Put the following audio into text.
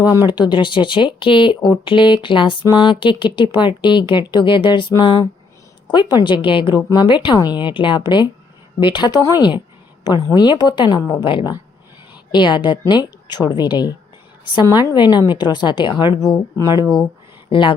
જોવા મળતું દ્રશ્ય છે કે ઓટલે, ક્લાસમાં કે kitty party, gate ટુગેધર્સમાં, કોઈ પણ જગ્યાએ ગ્રુપમાં બેઠા હોઈએ એટલે આપણે બેઠા તો હોઈએ પણ હોઈએ પોતાના મોબાઈલમાં. એ આદતને છોડવી રહી. સમાન વયના મિત્રો સાથે હળવું મળવું.